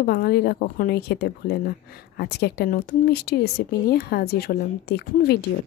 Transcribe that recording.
বাঙালিরা কখনোই খেতে ভোলে না। আজকে একটা নতুন মিষ্টি রেসিপি নিয়ে হাজির হলাম, দেখুন ভিডিও।